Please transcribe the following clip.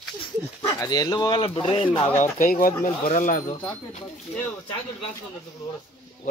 ಅದು ಎಲ್ಲೂ ಹೋಗಲ್ಲ ಬಿಡ್ರಿ, ನಾವು ಅವ್ರ ಕೈಗೆ ಹೋದ್ಮೇಲೆ ಬರಲ್ಲ ಅದು.